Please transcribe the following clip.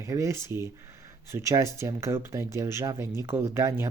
Агрессии с участием крупной державы никогда не.